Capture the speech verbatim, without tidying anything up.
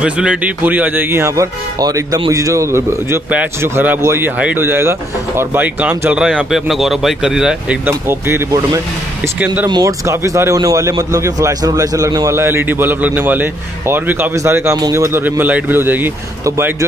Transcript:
Visibility पूरी आ जाएगी यहाँ पर, और एकदम ये जो जो पैच जो ख़राब हुआ ये हाइड हो जाएगा। और बाइक काम चल रहा है यहाँ पे, अपना गौरव भाई कर ही रहा है एकदम ओके रिपोर्ट में। इसके अंदर मोड्स काफ़ी सारे होने वाले, मतलब कि फ्लैशर व्लैशर लगने वाला है, L E D bulb लगने वाले हैं, और भी काफ़ी सारे काम होंगे, मतलब रिम में लाइट भी हो जाएगी। तो बाइक जो।